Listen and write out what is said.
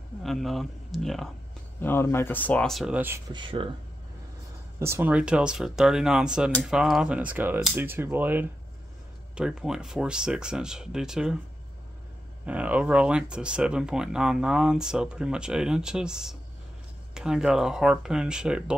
And yeah, you know how to make a slicer, that's for sure. This one retails for $39.75, and it's got a D2 blade, 3.46 inch D2, and overall length of 7.99, so pretty much 8 inches. Kind of got a harpoon shaped blade.